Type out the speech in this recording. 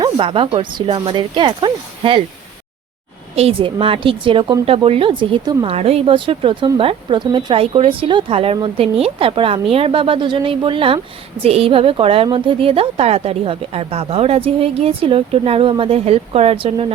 বাবা করছিল আমাদেরকে এখন হেল্প। এই যে মা ঠিক যেরকমটা বলল, যেহেতু মারও এই বছর প্রথমবার, প্রথমে ট্রাই করেছিল থালার মধ্যে নিয়ে, তারপর আমি আর বাবা দুজনেই বললাম যে এইভাবে কড়াইয়ের মধ্যে দিয়ে দাও, তাড়াতাড়ি হবে। আর বাবাও রাজি হয়ে গিয়েছিল একটু নাড়ু আমাদের হেল্প করার জন্য।